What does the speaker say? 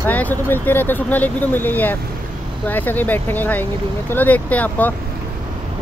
ऐसे तो मिलते रहते, सुखना लेक भी तो मिले ही है, तो ऐसे कहीं बैठेंगे खाएंगे पियेंगे। चलो देखते हैं आपको।